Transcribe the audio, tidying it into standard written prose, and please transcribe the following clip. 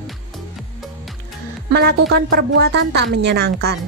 Melakukan perbuatan tak menyenangkan.